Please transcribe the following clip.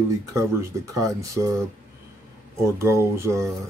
Covers the cotton sub or goes